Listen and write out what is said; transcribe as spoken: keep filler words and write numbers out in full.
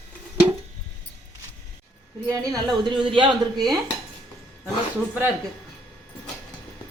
பிரியாணி நல்லா உதிரி உதிரியாக வந்திருக்கு. நல்லா சூப்பராக இருக்குது.